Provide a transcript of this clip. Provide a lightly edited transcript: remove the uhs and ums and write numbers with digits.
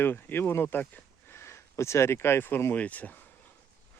І воно так, оця ріка і формується.